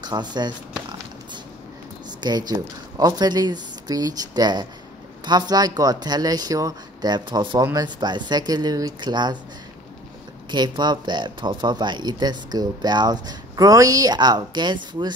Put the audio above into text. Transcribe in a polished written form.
Concert start. Schedule. Opening speech, the Pathlight Got Talent Show, the performance by secondary class K-pop that performed by Inter-School Bells, Growing Up, Guess Who.